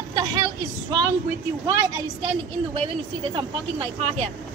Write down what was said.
What the hell is wrong with you? Why are you standing in the way when you see that I'm parking my car here?